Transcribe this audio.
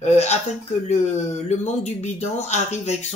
Afin que le monde du bidon arrive avec son